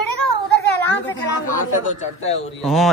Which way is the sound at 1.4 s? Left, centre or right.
Left.